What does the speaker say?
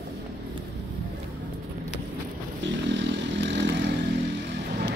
(no speech)